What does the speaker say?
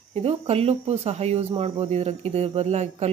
ಇದು ಕಲ್ಲುಪ್ಪು ಸಹ ಯೂಸ್ ಮಾಡ್ಬೋದು. ಇದ್ರ ಬದಲಾಗಿ.